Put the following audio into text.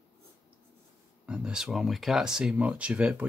And this one, we can't see much of it, but